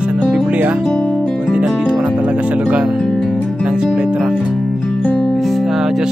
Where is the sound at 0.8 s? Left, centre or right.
Centre.